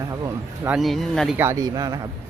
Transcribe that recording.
นะครับผมร้านนี้นาฬิกาดีมากนะครับ